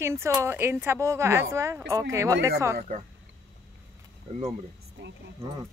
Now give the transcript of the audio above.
Tinto in Taboga as well? Okay, what they call? El nombre. Stinking.